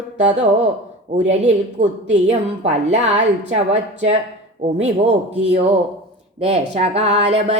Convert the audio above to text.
തതോ ഉരലിൽ കുത്തിയും പല്ലാൽ ചവച്ച് ഉമിപോക്കിയോ. ദേശകാല.